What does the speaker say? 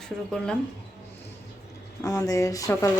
শুরু করলাম। আমাদের সকাল।